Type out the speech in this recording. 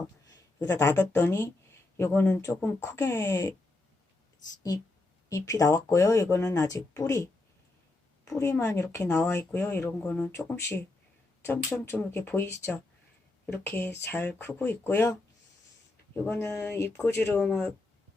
여기다 놔뒀더니 요거는 조금 크게 잎이 나왔고요. 이거는 아직 뿌리만 이렇게 나와 있고요. 이런 거는 조금씩 점점점 이렇게 보이시죠? 이렇게 잘 크고 있고요. 이거는 잎꽂이로 막.